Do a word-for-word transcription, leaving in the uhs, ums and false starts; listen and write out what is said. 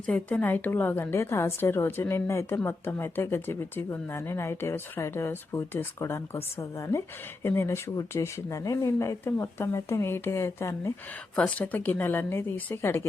ఇదైతే night vlog అండి, Thursday రోజు. నిన్నైతే మొత్తం అయితే గజిబిజిగా ఉందని, నైట్ రోజు ఫ్రైడే రోజు పూజ చేసుకోవడానికి వస్తుందని నిన్న షూట్ చేసిందని. నిన్నైతే మొత్తం అయితే నీట్గా అయితే అన్ని ఫస్ట్ అయితే గిన్నెలన్నీ తీసి కడిగి.